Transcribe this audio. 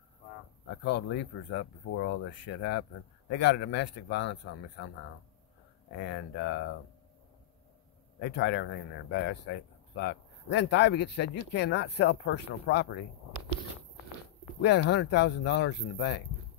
Wow. I called Leafers up before all this shit happened. They got a domestic violence on me somehow. And they tried everything in their best. They fuck. And then Thyvigit said, you cannot sell personal property. We had $100,000 in the bank.